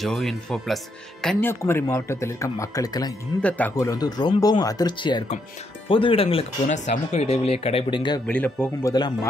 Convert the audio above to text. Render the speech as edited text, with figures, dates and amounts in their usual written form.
Joe info plus. Kanyakumari மாவட்டத்தில் இருக்க மக்களுக்கெல்லாம் இந்த தகவல் வந்து ரொம்பவும் அதிர்ச்சியாக இருக்கும். பொது இடங்களுக்கு போனால் சமூக இடைவெளியை கடைபிடிங்க. வெளியில் போகும்போதெல்லாம்.